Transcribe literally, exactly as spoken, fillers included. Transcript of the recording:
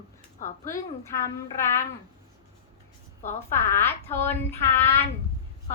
ผอพึ่งทำรัง ฝอฝาทนทาน